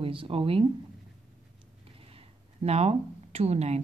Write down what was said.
Is owing. Now 29.